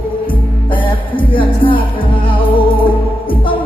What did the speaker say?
แต่เพื่อชาติเรา ต้อง